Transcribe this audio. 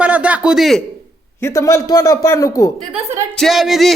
मला दाखवू दे, इथं मला तोंडा पाड नको. ते दसरा. चावी दे.